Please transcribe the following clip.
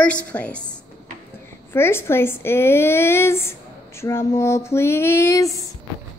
First place. First place is, drumroll please.